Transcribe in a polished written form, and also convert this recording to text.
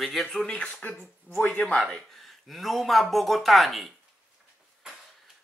Vedeți un X cât voi de mare. Numai bogotanii.